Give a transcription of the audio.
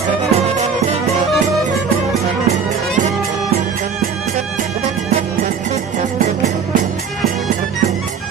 (no speech)